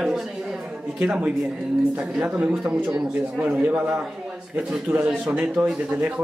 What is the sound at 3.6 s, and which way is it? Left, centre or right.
A man's voice, right.